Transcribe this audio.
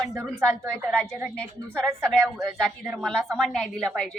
धरून चालतोय, तर राज्यघटनेनुसारच सगळ्या जाती धर्माला समान न्याय दिला पाहिजे.